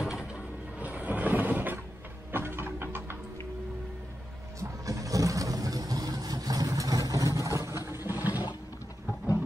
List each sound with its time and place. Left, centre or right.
0.3 s vehicle: right
2.3 s mechanisms: right
4.6 s vehicle: right
7.9 s water: right